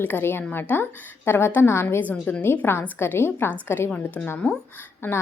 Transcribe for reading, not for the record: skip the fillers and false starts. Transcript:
Curry అనమాట. తర్వాత non veg ఉంటుంది, ప్రాన్స్ కర్రీ వండుతున్నాము.